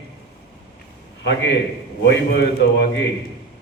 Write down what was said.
ಹಾಗೆ ವೈಭವಯುತವಾಗಿ.